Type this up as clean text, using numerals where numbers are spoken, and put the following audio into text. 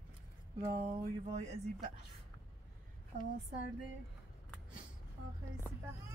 وای وای از این برف. هوا سرده. آخه سی برف.